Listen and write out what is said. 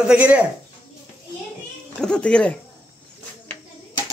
ತೆಗೀರಿ, ಕಥ ತೆಗೀರಿ.